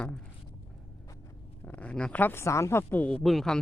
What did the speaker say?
นะครับศาลพ่อปู่บึงคำ